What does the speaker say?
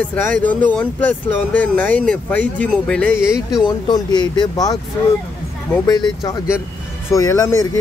பேசுகிறேன். இது வந்து ஒன் ப்ளஸில் வந்து 9 5G mobile, 8 128 box, mobile, charger, so எல்லாமே இருக்குது.